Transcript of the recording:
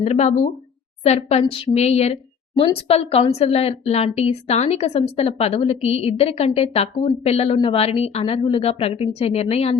Chandrababu sarpanch, mayor, municipal councillor లాంటి స్థానిక సంస్థల పదవులకి ఇద్దరి కంటే తక్కువ పిల్లలున్న వారిని అనర్హులుగా ప్రకటించే నిర్ణయాన్ని.